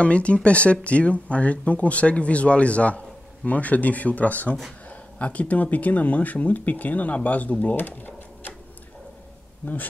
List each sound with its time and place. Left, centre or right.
0.0 s speech: left
7.7 s typewriter: left